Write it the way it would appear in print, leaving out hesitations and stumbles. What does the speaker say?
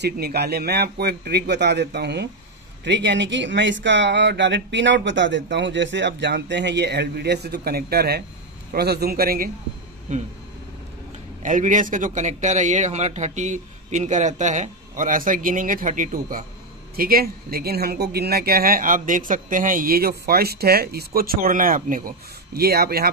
Seat निकाले। मैं आपको एक ट्रिक बता देता हूँ, ट्रिक यानी कि मैं इसका direct pin out बता देता हूँ। जैसे आप जानते हैं ये LVDS से जो कनेक्टर है, थोड़ा सा जूम करेंगे, LVDS का जो कनेक्टर है ये हमारा 30 पिन का रहता है और ऐसा गिनेंगे 32 का, ठीक है। लेकिन हमको गिनना क्या है, आप देख सकते हैं ये जो फर्स्ट है इसको छोड़ना है अपने को। ये आप यहाँ।